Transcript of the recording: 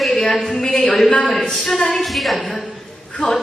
대한 국민의 열망을 실현하는 길이라면 그